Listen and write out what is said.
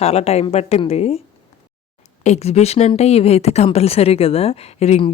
చాలా టైం పట్టింది. ఎగ్జిబిషన్ అంటే ఇవైతే కంపల్సరీ కదా. రింగ్.